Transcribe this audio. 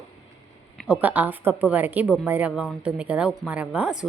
ఒక half cup వరకు బొంబాయి రవ్వ ఉంటుంది కదా, ఉప్మా రవ్వ.